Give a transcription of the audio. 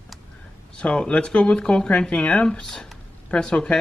So let's go with cold cranking amps, press OK.